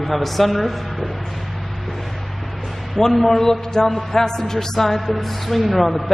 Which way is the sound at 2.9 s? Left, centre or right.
Centre.